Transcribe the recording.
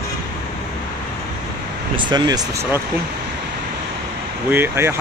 مستني استفساراتكم، واي.